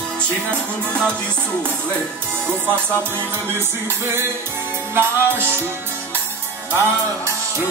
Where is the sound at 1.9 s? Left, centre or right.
Centre.